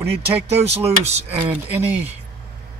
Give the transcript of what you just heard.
We need to take those loose, and any